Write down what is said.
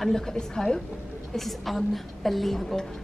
And look at this coat. This is unbelievable.